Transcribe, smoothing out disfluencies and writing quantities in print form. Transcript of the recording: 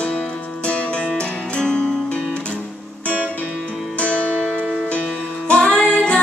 Why